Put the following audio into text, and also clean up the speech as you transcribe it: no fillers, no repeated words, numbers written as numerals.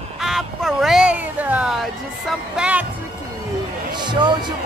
A Parade de St. Patrick. Show de